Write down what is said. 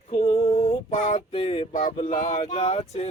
খোপাতে বাবলা গাছে।